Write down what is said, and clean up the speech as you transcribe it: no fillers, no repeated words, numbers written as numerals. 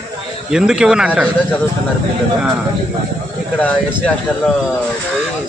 ఎందుకు ఇవ్వను అంటారు? కాలేజీలో చదువుతున్నారు పిల్లలు. ఇక్కడ ఎస్సీ హాస్టల్లో పోయి.